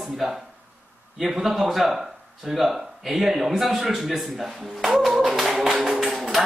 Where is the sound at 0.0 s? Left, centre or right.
Centre.